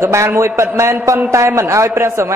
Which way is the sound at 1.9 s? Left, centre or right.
Right.